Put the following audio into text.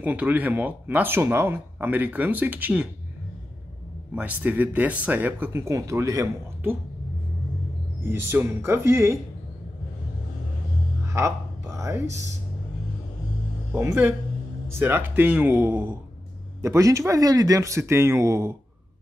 Controle remoto nacional, né? Americano, sei que tinha. Mas TV dessa época com controle remoto? Isso eu nunca vi, hein? Rapaz. Vamos ver. Será que tem o... Depois a gente vai ver ali dentro se tem o...